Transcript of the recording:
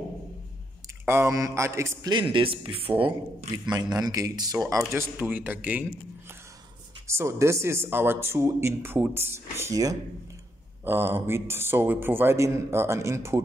I'd explained this before with my NANDgate, so I'll just do it again. So this is our two inputs here. So we're providing an input.